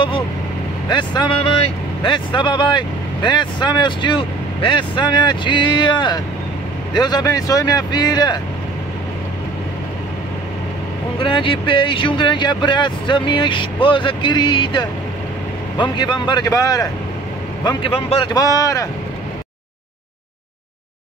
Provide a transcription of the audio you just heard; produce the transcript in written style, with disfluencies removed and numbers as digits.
Benção mamãe, benção papai, benção meus tios, benção minha tia. Deus abençoe minha filha. Um grande beijo, um grande abraço à minha esposa querida. Vamos que vamos, bora de bora. Vamos que vamos, bora de bora.